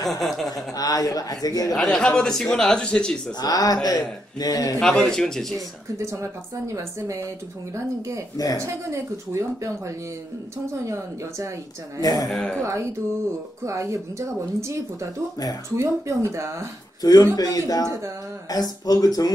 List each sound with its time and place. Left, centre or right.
0.1 s speech: centre
0.7 s a man's voice: left
1.8 s a man's voice: centre
3.3 s a man's voice: left
4.7 s a man's voice: centre
5.9 s speech: right
8.5 s speech: right
12.0 s a man's voice: left
12.3 s a man's voice: centre
13.7 s speech: right
17.0 s a man's voice: left